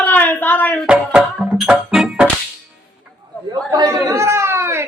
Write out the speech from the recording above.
சாராயம் சாராயம் வித்துவானா?